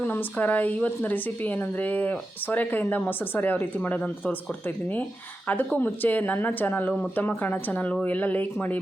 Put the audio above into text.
ನಮಸ್ಕಾರ. ಇವತ್ತಿನ ರೆಸಿಪಿ ಏನಂದರೆ ಸೋರೆಕಾಯಿಂದ ಮೊಸರು ಸಾರು ಯಾವ ರೀತಿ ಮಾಡೋದಂತ ತೋರಿಸ್ಕೊಡ್ತಾಯಿದ್ದೀನಿ. ಅದಕ್ಕೂ ಮುಂಚೆ ನನ್ನ ಚಾನಲ್ಲು ಮುತ್ತಮ್ಮ ಕನ್ನಡ ಚಾನಲ್ಲು ಎಲ್ಲ ಲೈಕ್ ಮಾಡಿ.